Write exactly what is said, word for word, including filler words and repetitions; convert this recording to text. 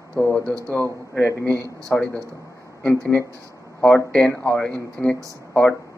तो दोस्तों Redmi sorry दोस्तों Infinix hot ten और इन्फिनिक्स हॉट।